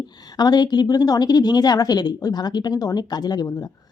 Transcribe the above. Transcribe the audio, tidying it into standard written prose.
আমাদের এই ক্লিপগুলো কিন্তু অনেকেরই ভেঙে যায়, আমরা ফেলে দিই। ওই ভাঙা ক্লিপটা কিন্তু অনেক কাজে লাগে বন্ধুরা।